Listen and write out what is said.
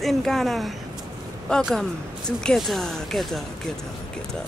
In Ghana. Welcome to Keta, Keta, Keta, Keta.